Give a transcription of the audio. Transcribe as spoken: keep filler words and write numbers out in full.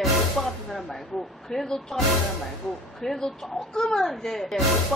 오빠 같은 사람 말고 그래도 좀 같은 사람 말고 그래도 조금은 이제 오빠.